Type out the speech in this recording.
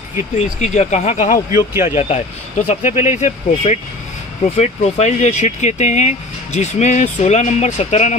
इसकी कहाँ कहाँ उपयोग किया जाता है। तो सबसे पहले इसे profit profile sheet कहते हैं, जिसमें 16 नंबर, 17 नंबर।